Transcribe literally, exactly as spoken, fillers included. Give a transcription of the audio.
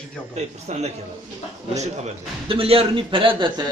Hey, pirsan nekeve. Başı haber. Di milyar nîv pere de te.